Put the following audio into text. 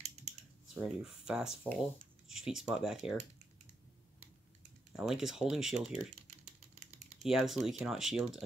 So we're going to do fast fall, sweet spot back air. Now Link is holding shield here. He absolutely cannot shield.